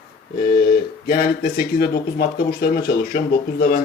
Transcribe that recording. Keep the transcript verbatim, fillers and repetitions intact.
E, genellikle sekiz ve dokuz matkap uçlarına çalışıyorum. dokuzda ben.